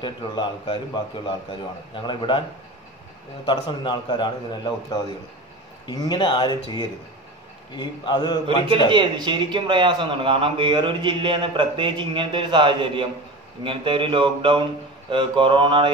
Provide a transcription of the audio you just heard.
സ്റ്റേറ്റിലുള്ള ആൾക്കാരും ബാക്കിയുള്ള ആൾക്കാരുമാണ്. ഞങ്ങളെ വിടാൻ തടസ്സം നിന്ന ആൾക്കാരാണ് ഇതിനെല്ലാം ഉത്തരവാദികൾ. ഇങ്ങനെ ആരും ചെയ്യരുത്. അത് ഒരിക്കലും ചെയ്യരുത്. ശരിക്കും പ്രയാസമാണ്. കാരണം വേറൊരു ജില്ലയിൽ നിന്ന് പ്രത്യേകിച്ച് ഇങ്ങനത്തെ ഒരു സാഹചര്യം, ഇങ്ങനത്തെ ഒരു ലോക്ക്ഡൗൺ, കൊറോണ.